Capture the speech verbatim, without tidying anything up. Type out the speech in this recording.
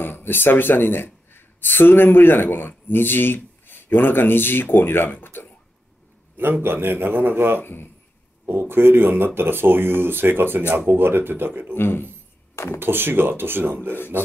うん。久々にね、数年ぶりだね、このにじ、夜中にじ以降にラーメン食ったの。なんかね、なかなか、こう食えるようになったらそういう生活に憧れてたけど、うん。もう年が年なんで、な